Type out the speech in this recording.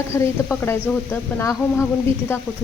खरं इथं पकडायचं होतं, पण आहो मागून भीती दाखवत.